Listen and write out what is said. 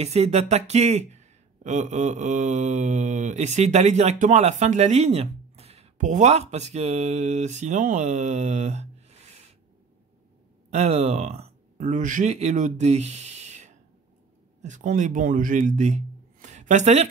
Essayer d'attaquer, essayer d'aller directement à la fin de la ligne pour voir, parce que sinon... Alors, le G et le D. Est-ce qu'on est bon, le G et le D? Enfin, c'est-à-dire